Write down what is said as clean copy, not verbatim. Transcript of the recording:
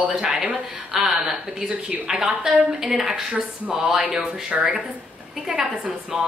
the time. But these are cute. I got them in an extra small, I know for sure. I think I got this in a small.